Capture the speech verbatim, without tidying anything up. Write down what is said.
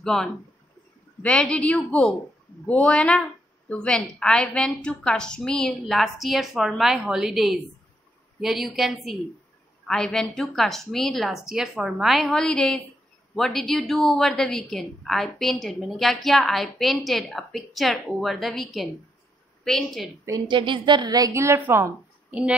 Gone. Where did you go? Go है ना, तो went. I went to Kashmir last year for my holidays. Here you can see, I went to Kashmir last year for my holidays. What did you do over the weekend? I painted. मैंने क्या किया? I painted a picture over the weekend. Painted. Painted is the regular form. In